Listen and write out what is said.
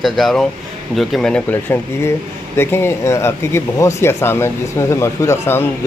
जा रहा हूँ जो कि मैंने कलेक्शन की है। देखें, अक़ीक़ की बहुत सी अक़साम हैं, जिसमें से मशहूर अक़साम।